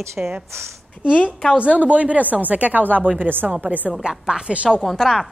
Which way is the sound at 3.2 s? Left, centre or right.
Right.